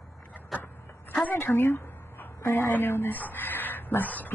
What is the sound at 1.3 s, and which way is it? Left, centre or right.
Speech, left.